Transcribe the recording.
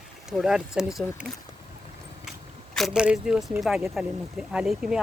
थोडं अडचणीचं होतं. तर बरेच दिवस मी बागेत आले नव्हते. आले की मी.